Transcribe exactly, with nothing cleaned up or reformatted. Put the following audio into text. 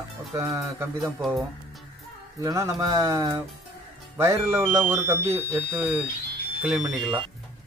கம்பி தான் போகும். இல்லைன்னா நம்ம வயரில் உள்ள ஒரு கம்பி எடுத்து க்ளீன் பண்ணிக்கலாம்.